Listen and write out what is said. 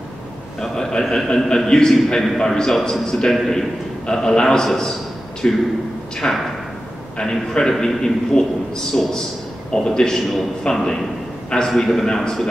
And using payment by results, incidentally, allows us to tap an incredibly important source of additional funding, as we have announced with